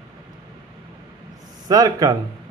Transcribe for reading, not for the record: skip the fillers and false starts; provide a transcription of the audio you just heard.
Circle.